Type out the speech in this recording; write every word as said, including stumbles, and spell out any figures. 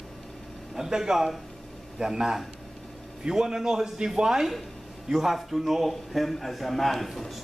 Not the God, the man. If you want to know his divine, you have to know him as a man first.